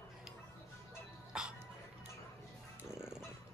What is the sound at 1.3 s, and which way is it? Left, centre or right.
Music, centre.